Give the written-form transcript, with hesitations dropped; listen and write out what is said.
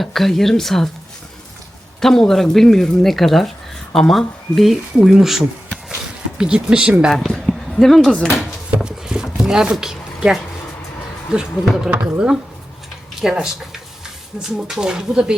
Dakika, yarım saat. Tam olarak bilmiyorum ne kadar ama bir uyumuşum. Bir gitmişim ben. Değil mi kızım? Gel bakayım, gel. Dur, bunu da bırakalım. Gel aşkım. Nasıl mutlu oldu. Bu da.